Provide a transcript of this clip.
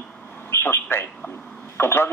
sospetti. Controlli.